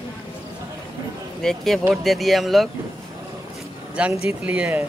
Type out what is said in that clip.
देखिए वोट दे दिए हम लोग, जंग जीत लिए हैं।